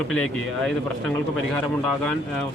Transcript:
ലേക്ക്, അതായത് പ്രശ്നങ്ങൾക്ക് പരിഹാരമുണ്ടാകാൻ.